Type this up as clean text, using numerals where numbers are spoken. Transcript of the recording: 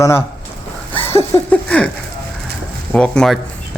Na. Walkmart.